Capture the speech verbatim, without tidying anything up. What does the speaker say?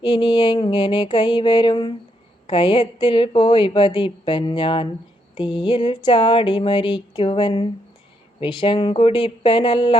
ഇനിയെങ്ങനെ കൈവരും? കയത്തിൽ പോയി പതിപ്പൻ ഞാൻ, തീയിൽ ചാടി മരിക്കുവൻ. വിഷം കുടിപ്പനല്ല.